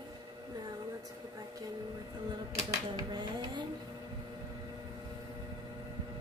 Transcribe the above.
Now let's go back in with a little bit of the red.